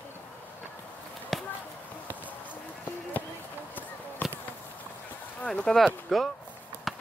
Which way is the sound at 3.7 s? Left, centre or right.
Left.